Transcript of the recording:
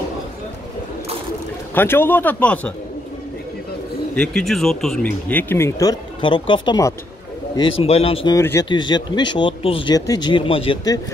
Канча болуп атат баасы? 230 000, 2004, коробка автомат. Ээсинин байланыш номери 770 37 27.